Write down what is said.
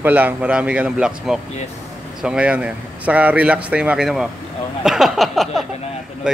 Pa lang, marami ka ng black smoke. Yes. So ngayon eh, saka relax na yung makina mo. Oo nga. Medyo iba na nga tunog.